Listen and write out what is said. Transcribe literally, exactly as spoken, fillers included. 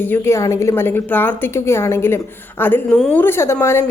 ചെയ്യുകയാണെങ്കിലും അല്ലെങ്കിൽ പ്രാർത്ഥിക്കുകയാണെങ്കിലും അതിൽ നൂറ് ശതമാനം.